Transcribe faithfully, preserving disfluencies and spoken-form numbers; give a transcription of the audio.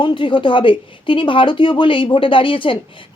মন্ত্রী হতে হবে। তিনি ভারতীয় বলেই ভোটে দাঁড়িয়েছেন।